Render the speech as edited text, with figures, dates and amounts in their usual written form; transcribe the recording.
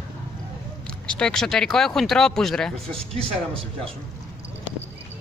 Στο εξωτερικό έχουν τρόπους, ρε. Θα σε σκίσα άμα σε πιάσουν.